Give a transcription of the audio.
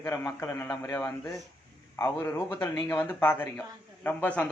இருக்கிற மக்களை நல்ல முறையாக வந்து அவர் ரூபத்தில் நீங்கள் வந்து பார்க்குறீங்க. ரொம்ப சந்தோஷம்.